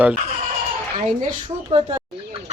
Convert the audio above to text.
আইনে সুখ।